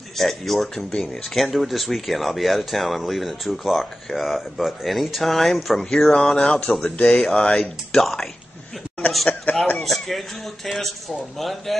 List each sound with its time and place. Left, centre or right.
0.2 s speech: centre
6.8 s speech: left; by 8.3 s centre
9.5 s speech: left
9.8 s speech: centre